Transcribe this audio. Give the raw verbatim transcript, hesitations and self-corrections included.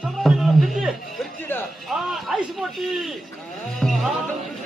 சொல்றாங்க பிரிட்ஜ். பிரிட்ஜுடா. ஆ, ஐஸ் போட்டி.